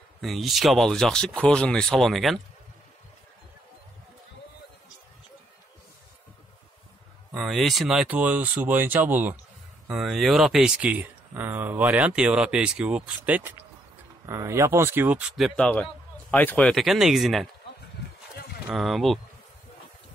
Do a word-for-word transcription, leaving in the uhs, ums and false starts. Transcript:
Ички абалы жакшы, кожаный салон экен. Ээсинин айтуусу боюнча бул европейский вариант, европейский выпуск дейт. Японский выпуск деп дагы айтып коет экен негизинен. Бул.